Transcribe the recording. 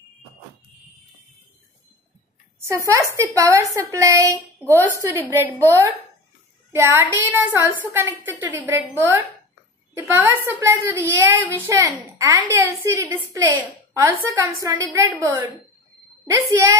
So first the power supply goes to the breadboard. The Arduino is also connected to the breadboard. The power supply to the AIVision and the LCD display also comes from the breadboard. This AI